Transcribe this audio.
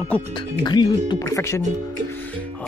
Cooked, grilled to perfection.